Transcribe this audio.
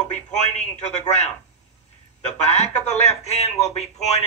Be pointing to the ground. The back of the left hand will be pointing.